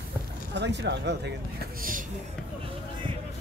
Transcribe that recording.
화장실 안 가도 되겠네.